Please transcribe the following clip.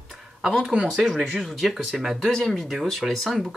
Avant de commencer, je voulais juste vous dire que c'est ma deuxième vidéo sur les 5 books.